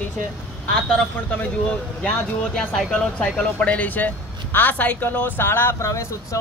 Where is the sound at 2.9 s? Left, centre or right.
Centre.